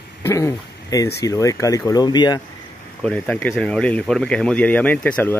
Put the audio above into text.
En Siloé, Cali, Colombia, con el tanque senador y el informe que hacemos diariamente. Saludando.